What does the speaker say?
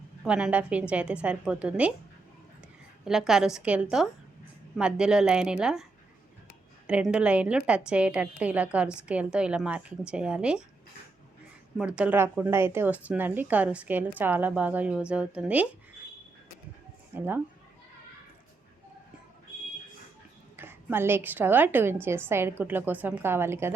1.5 inch అయితే సరిపోతుంది. ఇలా కరువు స్కేల్తో మధ్యలో లైన్ ఇలా రెండు లైన్లు టచ్ అయ్యేటట్టు ఇలా కరువు స్కేల్తో ఇలా మార్కింగ్ చేయాలి. ముడతలు రాకుండా అయితే వస్తుందండి. కరువు స్కేల్ చాలా బాగా యూజ్ అవుతుంది. ఇలా మళ్ళీ ఎక్స్ట్రాగా 2 ఇంచెస్ సైడ్ కుట్ల కోసం కావాలి కదా.